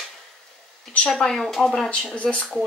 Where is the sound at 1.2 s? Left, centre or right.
Centre.